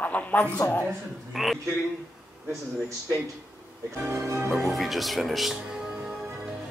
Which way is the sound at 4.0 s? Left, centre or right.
Right.